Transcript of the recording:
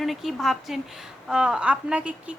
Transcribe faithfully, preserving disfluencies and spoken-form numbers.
জন্য কী ভাবছেন, আপনাকে কি।